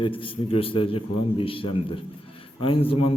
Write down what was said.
Etkisini gösterecek olan bir işlemdir. Aynı zamanda